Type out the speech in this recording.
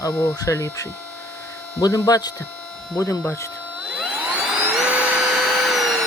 Або ще ліпший. Будемо бачити. Будемо бачити.